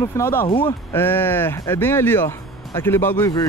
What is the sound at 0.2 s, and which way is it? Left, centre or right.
Speech, left.